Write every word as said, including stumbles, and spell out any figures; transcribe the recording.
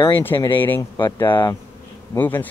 Very intimidating, but uh, moving.